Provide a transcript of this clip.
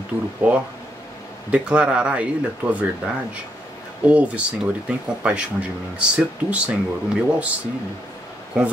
O pó? Declarará ele a tua verdade? Ouve, Senhor, e tem compaixão de mim. Sê tu, Senhor, o meu auxílio.